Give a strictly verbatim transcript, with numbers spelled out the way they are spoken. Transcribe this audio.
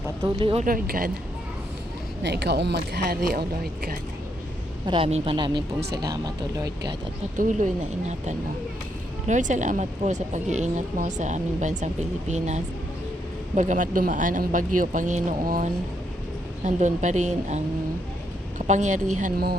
Patuloy, O Lord God, na ikaw ang maghari, O Lord God. Maraming maraming pong salamat, O Lord God, at patuloy na ingatan mo. Lord, salamat po sa pag-iingat mo sa aming bansang Pilipinas. Bagamat dumaan ang bagyo, Panginoon, nandun pa rin ang kapangyarihan mo.